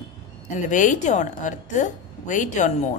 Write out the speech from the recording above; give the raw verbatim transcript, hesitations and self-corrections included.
അല്ല, weight on earth, weight on moon.